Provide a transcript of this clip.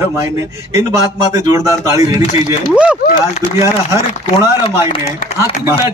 मायने। इन बात माथे जोरदार ताली रहनी चाहिए कि आज दुनिया रा हर कोणा रा मायने। हाँ, क्योंकि मैं